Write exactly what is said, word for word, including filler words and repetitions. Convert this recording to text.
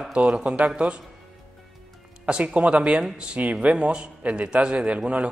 Todos los contactos, así como también si vemos el detalle de alguno de los